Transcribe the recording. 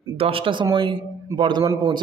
10টা সময় বর্ধমান পৌঁছে।